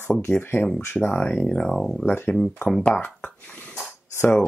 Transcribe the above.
Forgive him? Should I, you know, let him come back? So